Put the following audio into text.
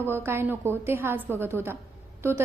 हवं काय नको ते हाच बघत होता. तो.